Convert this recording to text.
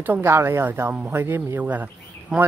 宗教理由就唔去啲廟噶啦。咁我。